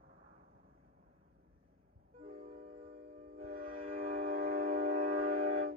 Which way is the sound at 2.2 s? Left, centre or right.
Right.